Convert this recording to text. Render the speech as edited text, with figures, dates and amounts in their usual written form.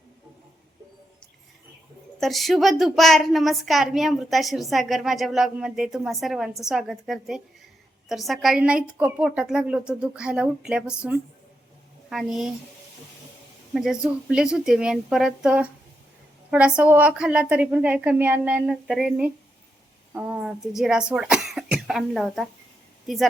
तर शुभ दुपार, नमस्कार. मी अमृता क्षीरसागर, माझ्या ब्लॉगमध्ये तुम्हा सर्वांचं स्वागत करते. तर सकाळी ना इतकं पोटात लागलं होतं दुखायला उठल्यापासून आणि म्हणजे झोपलेच होते मी आणि परत थोडासा ओवा खाल्ला तरी पण काही कमी आला नाही. नंतर यांनी ते जिरा सोडा आणला होता, ती जरा.